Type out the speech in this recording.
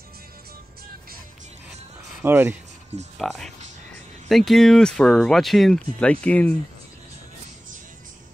Alrighty, bye. Thank you for watching, liking.